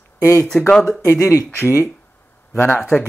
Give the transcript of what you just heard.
Etiqad edirik ki, və nə'təqidu.